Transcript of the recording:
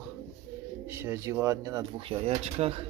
Siedzi ładnie na dwóch jajeczkach.